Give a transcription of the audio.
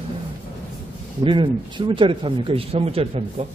우리는 7분짜리 탑니까? 23분짜리 탑니까?